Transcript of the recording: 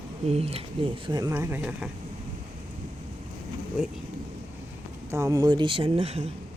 นี่สวยมากเลยนะคะ อุ้ย ต่อมือดิฉันนะคะ